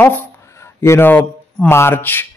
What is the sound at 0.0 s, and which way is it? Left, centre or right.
Speech, left.